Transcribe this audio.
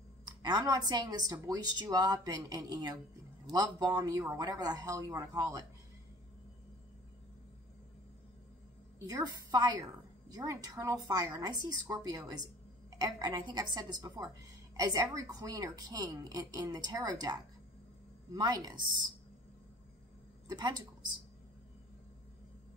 And I'm not saying this to boist you up and you know, love bomb you or whatever the hell you want to call it. Your fire, your internal fire, and I see Scorpio as, and I think I've said this before, as every queen or king in the tarot deck, minus the Pentacles.